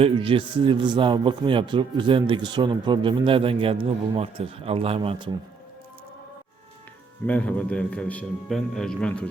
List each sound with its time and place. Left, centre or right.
0.0 s a man's voice: right
7.3 s a man's voice: centre